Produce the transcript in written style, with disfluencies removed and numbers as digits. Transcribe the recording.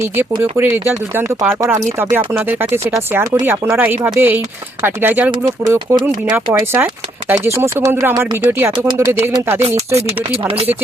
নিজে প্রয়োগ করে রেজাল্ট দুর্দান্ত পাওয়ার পর আমি তবে আপনাদের কাছে সেটা শেয়ার করি। আপনারা এইভাবে এই ফার্টিলাইজারগুলো প্রয়োগ করুন বিনা পয়সায়। তাই যে সমস্ত বন্ধুরা আমার ভিডিওটি এতক্ষণ ধরে দেখলেন তাদের নিশ্চয়ই ভিডিওটি ভালো লেগেছে।